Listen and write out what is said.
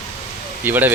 ഇവിടെ.